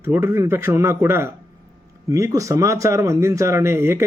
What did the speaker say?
Throat infection ఉన్నా కూడా మీకు సమాచారం అందించాలనే.